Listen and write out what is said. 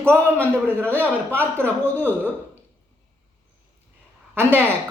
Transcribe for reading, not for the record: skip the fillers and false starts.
கோபம் வந்து விடுகிறது. அவர் பார்க்கிற போது அந்த